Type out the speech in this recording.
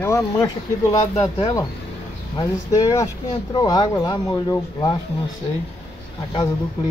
Tem uma mancha aqui do lado da tela, ó. Mas isso daí eu acho que entrou água lá, molhou o plástico, não sei. Na casa do cliente.